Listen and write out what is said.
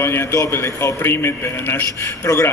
Dobili kao primjedbe na naš program.